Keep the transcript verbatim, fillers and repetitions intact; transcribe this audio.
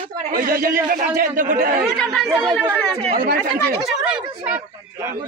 ওই যে, ওই যে, টানছে, গোটে। টানছে।